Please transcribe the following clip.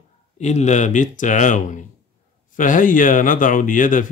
إلا بالتعاون. فهيا نضع اليد.